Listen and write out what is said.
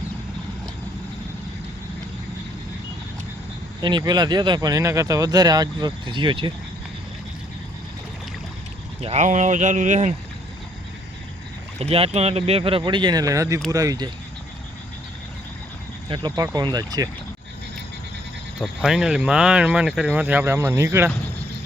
એની પહેલાં થયો હતો, પણ એના કરતાં વધારે આજ વખતે થયો છે. આવો ને આવો ચાલુ રહે ને, હજી આટલો ને આટલો બે ફેરા પડી જાય ને એટલે નદી પૂર આવી જાય, એટલો પાકો અંદાજ છે. તો ફાઇનલી માંડ માંડ કરી માંથી આપણે આમાં નીકળ્યા.